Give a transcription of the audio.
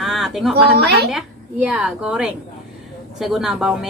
Tengok bahan-bahan dia. Ya, goreng. Saya guna bawang